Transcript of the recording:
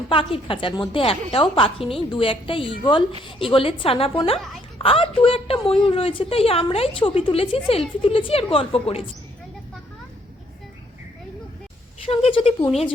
পাখির খাঁচার মধ্যে একটাও পাখি নেই, দু একটা ঈগল, ঈগলের ছানাপোনা আর দু একটা ময়ূর রয়েছে। তাই আমরাই ছবি তুলেছি, সেলফি তুলেছি আর গল্প করেছি। সঙ্গে যদি পুনে।